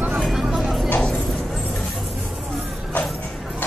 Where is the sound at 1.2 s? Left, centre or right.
Centre.